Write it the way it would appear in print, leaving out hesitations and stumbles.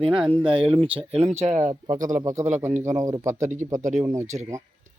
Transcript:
பார்த்திங்கன்னா இந்த எலுமிச்சை பக்கத்தில் பக்கத்தில் கொஞ்சம் தூரம் ஒரு 10 அடிக்கு 10 அடி ஒன்று வச்சுருக்கோம்.